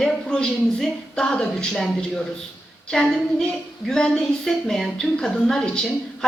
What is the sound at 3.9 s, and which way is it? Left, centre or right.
Speech, centre.